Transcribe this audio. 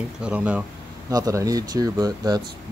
I don't know. Not that I need to, but that's